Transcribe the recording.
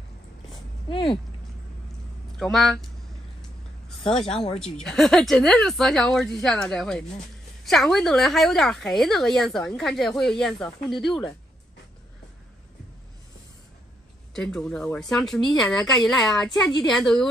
中吗？色香味俱全，真的是色香味俱全了，这回。上回弄的还有点黑那个颜色，你看这回颜色红丢丢的，真中这个味儿。想吃米线的赶紧来啊！前几天都有。